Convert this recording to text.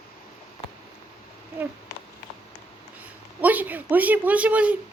50, 50, 50, 50.